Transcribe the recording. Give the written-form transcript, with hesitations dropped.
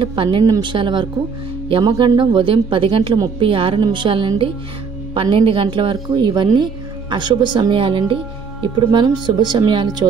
12 నిమిషాల వరకు. యమగండం ఉదయం 10 గంటల 36 నిమిషాల నుండి 12 గంటల వరకు. ఇవన్నీ అశుభ సమయాలండి. ఇప్పుడు మనం శుభ సమయాలు చూద్దాం.